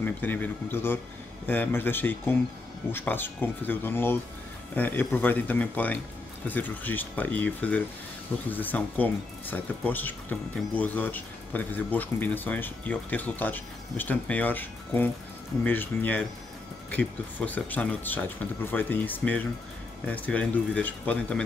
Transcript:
Também poderem ver no computador, mas deixei aí como os passos como fazer o download. E aproveitem também, podem fazer o registro e fazer a utilização como site de apostas, porque também tem boas odds, podem fazer boas combinações e obter resultados bastante maiores com o mesmo dinheiro que fosse apostar noutros sites. Portanto, aproveitem isso mesmo. Se tiverem dúvidas, podem também